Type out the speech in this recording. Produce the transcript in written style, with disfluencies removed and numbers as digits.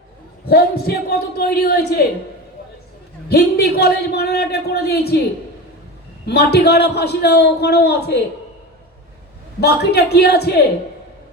Homestay কত তৈরি হয়েছে, হিন্দি কলেজ বানানাটা করে দিয়েছি, মাটিগাড়া ফাঁসি দেওয়া ওখানেও আছে, বাকিটা কি আছে?